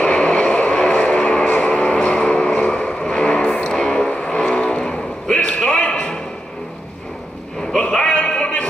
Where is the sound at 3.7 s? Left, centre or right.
Centre.